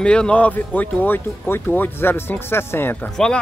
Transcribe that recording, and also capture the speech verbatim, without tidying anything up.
seis nove oito oito oito oito zero cinco seis zero. Fala.